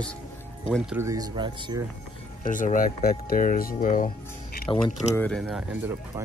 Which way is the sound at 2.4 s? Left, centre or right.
Left.